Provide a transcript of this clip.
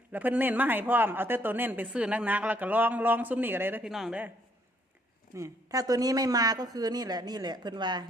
แล้วเพิ่นเน้นมาให้พร้อมเอาแต่ตัวเน้นไปซื้อนักๆแล้วก็ลองซุมนี่ก็ได้เด้อพี่น้องเด้อ นี่ถ้าตัวนี้ไม่มาก็คือนี่แหละนี่แหละเพิ่นว่า